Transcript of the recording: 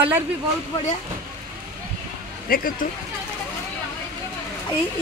Colour ବି ବହୁତ ବଢ଼ିଆ, ଦେଖନ୍ତୁ।